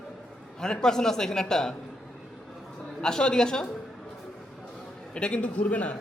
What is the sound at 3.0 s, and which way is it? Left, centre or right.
Speech, centre.